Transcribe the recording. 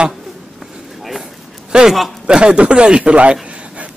嘿，对，都认识来。